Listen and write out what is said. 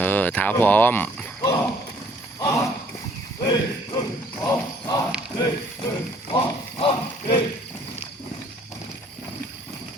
เท้าพร้อม